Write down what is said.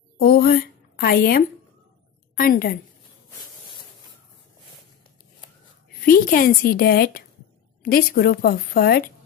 Oh, I am undone. We can see that this group of words.